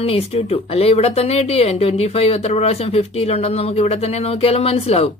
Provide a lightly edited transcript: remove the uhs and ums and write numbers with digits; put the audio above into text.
1:2. അല്ലെ ഇവിടെ തന്നെ കിട്ടി. 25 എത്ര പ്രാവശ്യം 50-യിലുണ്ടെന്ന് നമുക്ക് ഇവിടെ തന്നെ നോക്കിയാലും മനസ്സിലാവും.